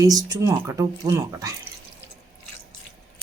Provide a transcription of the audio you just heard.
ടേസ്റ്റും നോക്കട്ടെ, ഉപ്പും നോക്കട്ടെ.